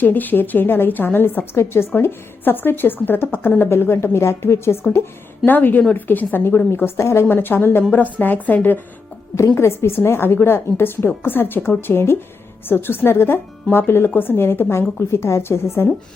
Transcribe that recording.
చేయండి, షేర్ చేయండి, అలాగే ఛానల్ని సబ్స్క్రైబ్ చేసుకోండి. సబ్స్క్రైబ్ చేసుకున్న తర్వాత పక్కనున్న బెల్ గంట మీరు యాక్టివేట్ చేసుకుంటే నా వీడియో నోటిఫికేషన్స్ అన్నీ కూడా మీకు వస్తాయి. అలాగే మన channel number of snacks and drink recipes ఉన్నాయి, అవి కూడా ఇంట్రెస్ట్ ఉంటే ఒక్కసారి చెక్అవుట్ చేయండి. సో చూస్తున్నారు కదా, మా పిల్లల కోసం నేనైతే మ్యాంగో కుల్ఫీ తయారు చేసేసాను.